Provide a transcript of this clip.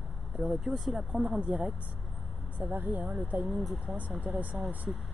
Elle aurait pu aussi la prendre en direct. Ça varie, hein, le timing du point, c'est intéressant aussi.